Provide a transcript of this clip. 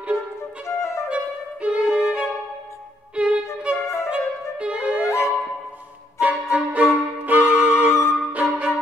(no speech)